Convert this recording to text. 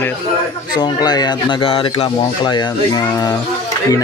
So ang client, nagareklamo ang client nga.